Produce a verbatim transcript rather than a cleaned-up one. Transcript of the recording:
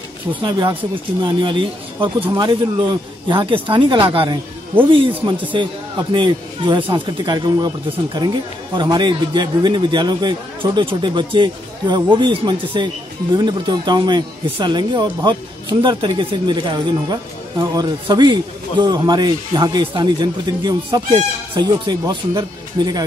सूचना विभाग से कुछ टीमें आने वाली हैं और कुछ हमारे जो यहाँ के स्थानीय कलाकार हैं वो भी इस मंच से अपने जो है सांस्कृतिक कार्यक्रमों का प्रदर्शन करेंगे और हमारे विद्या विभिन्न विद्यालयों के छोटे छोटे बच्चे जो है वो भी इस मंच से विभिन्न प्रतियोगिताओं में हिस्सा लेंगे और बहुत सुंदर तरीके से इस मेले का आयोजन होगा। और सभी जो हमारे यहाँ के स्थानीय जनप्रतिनिधि हैं उन सबके सहयोग से बहुत सुंदर मेले का।